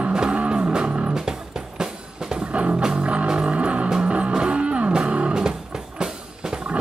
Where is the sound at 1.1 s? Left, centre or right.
Centre.